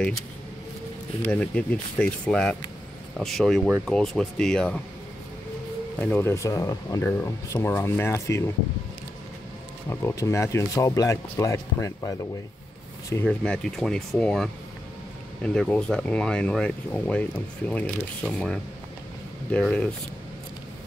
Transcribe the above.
And then it stays flat. I'll show you where it goes with the, I know there's under somewhere on Matthew. I'll go to Matthew, and it's all black print, by the way. See, here's Matthew 24, and there goes that line right. Oh, wait, I'm feeling it here somewhere. There it is.